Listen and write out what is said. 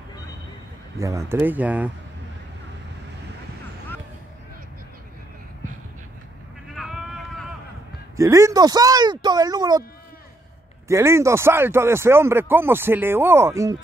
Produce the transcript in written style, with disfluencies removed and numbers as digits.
Ya van tres ya. ¡Qué lindo salto del número! ¡Qué lindo salto de ese hombre! ¡Cómo se elevó!